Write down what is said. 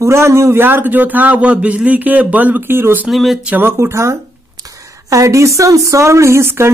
पूरा न्यूयॉर्क जो था वह बिजली के बल्ब की रोशनी में चमक उठा। Edison served his